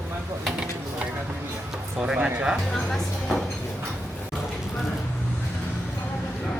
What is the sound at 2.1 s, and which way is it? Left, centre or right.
Speech, centre.